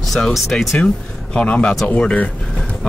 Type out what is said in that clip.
So stay tuned. Hold on, I'm about to order.